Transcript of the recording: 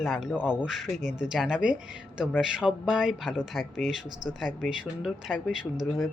লাগলো অবশ্যই কিন্তু জানাবে। তোমরা সবাই ভালো থাকবে, সুস্থ থাকবে, সুন্দর থাকবে, সুন্দরভাবে।